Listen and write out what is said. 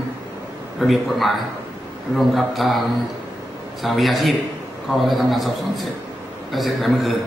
ระเบียบกฎหมาย ร่วมกับทาง สหวิชาชีพก็ได้ทำงานสอบสวนเสร็จและเสร็จแต่เมื่อคืน